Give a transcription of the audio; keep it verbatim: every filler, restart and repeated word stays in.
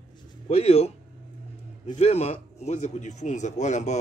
Kwa hiyo ni vyema muweze kujifunza kwa wale ambao.